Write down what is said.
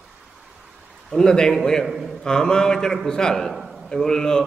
ඔන්න දැන් ඔය කාමාවචර කුසල් ඒගොල්ලෝ.